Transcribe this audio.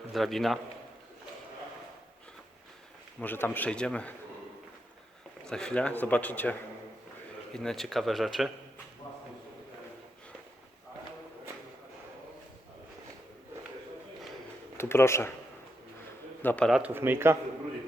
Drabina. Może tam przejdziemy. Za chwilę zobaczycie inne ciekawe rzeczy. Tu proszę. Do aparatów myjka.